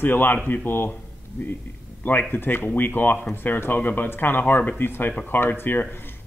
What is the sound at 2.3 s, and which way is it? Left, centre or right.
Speech, left.